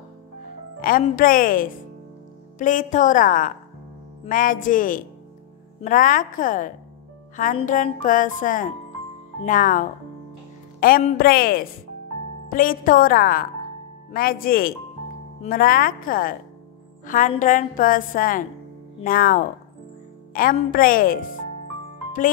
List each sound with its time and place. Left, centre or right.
0.7 s a woman's voice: left